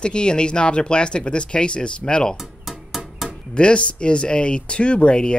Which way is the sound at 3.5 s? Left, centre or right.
Left.